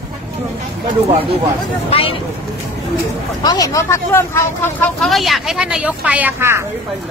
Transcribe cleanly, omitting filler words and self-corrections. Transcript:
ก็ดูก่อนดูก่อน ไป เพราะเห็นว่าพรรคร่วมเขาก็อยากให้ท่านนายกไปอะค่ะ